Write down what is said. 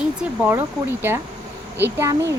এই যে বড় কড়িটা, এটা আমি